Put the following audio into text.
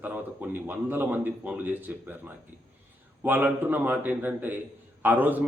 తర్వాత కొన్ని వందల మంది ఫోన్లు చేసి చెప్పారు నాకు. వాళ్ళు అంటున్న మాట ఏంటంటే, ఆ రోజు.